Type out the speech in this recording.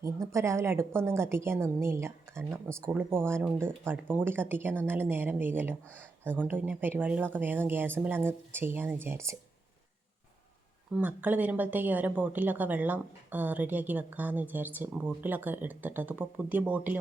ഇന്നിപ്പോൾ രാവിലെ അടുപ്പൊന്നും കത്തിക്കാൻ നിന്നില്ല. കാരണം സ്കൂളിൽ പോകാനുണ്ട്. അപ്പോൾ അടുപ്പും കൂടി കത്തിക്കാൻ നിന്നാൽ നേരം വൈകുമല്ലോ. അതുകൊണ്ട് പിന്നെ പരിപാടികളൊക്കെ വേഗം ഗ്യാസുമ്മേൽ അങ്ങ് ചെയ്യാമെന്ന് വിചാരിച്ച്. മക്കൾ വരുമ്പോഴത്തേക്ക് ഓരോ ബോട്ടിലൊക്കെ വെള്ളം റെഡിയാക്കി വെക്കാമെന്ന് വിചാരിച്ച് ബോട്ടിലൊക്കെ എടുത്തിട്ട്, അതിപ്പോൾ പുതിയ ബോട്ടിൽ.